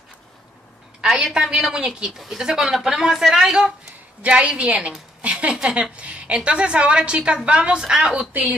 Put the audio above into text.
Ahí están bien los muñequitos. Entonces cuando nos ponemos a hacer algo, ya ahí vienen. Entonces ahora, chicas, vamos a utilizar.